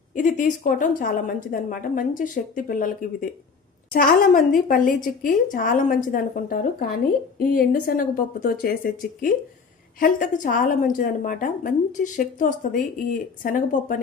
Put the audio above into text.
ఇది తీసుకోవటం చాలా మంచిదన్నమాట. మంచి శక్తి పిల్లలకి ఇది. చాలామంది పల్లీ చిక్కీ చాలా మంచిది అనుకుంటారు, కానీ ఈ ఎండుశనగపప్పుతో చేసే చిక్కీ హెల్త్కి చాలా మంచిదన్నమాట. మంచి శక్తి వస్తుంది ఈ శనగపప్పు.